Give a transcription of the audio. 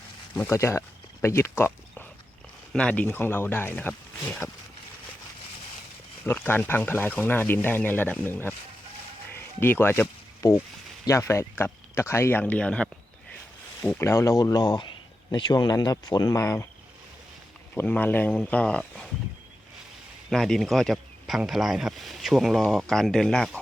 มันก็จะไปยึดเกาะ หน้าดินของเราได้นะครับนี่ครับ ลดการพังทลายของหน้าดินได้ในระดับหนึ่งนะครับ ดีกว่าจะปลูกหญ้าแฝกกับตะไคร้อย่างเดียวนะครับ ปลูกแล้วเรารอในช่วงนั้นถ้าฝนมาแรงมันก็ หน้าดินก็จะพังทลายนะครับ ช่วงรอการเดินราก